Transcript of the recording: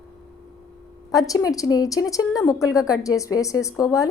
పచ్చిమిర్చిని చిన్న చిన్న ముక్కలుగా కట్ చేసి వేసేసుకోవాలి.